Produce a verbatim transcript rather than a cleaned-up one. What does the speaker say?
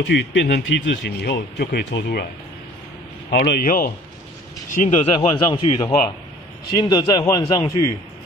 去变成 T 字形以后就可以抽出来。好了以后，新的再换上去的话，新的再换上去。